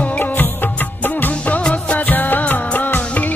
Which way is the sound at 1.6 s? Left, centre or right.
Left.